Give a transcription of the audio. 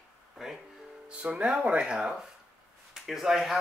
Okay? So now what I have is I have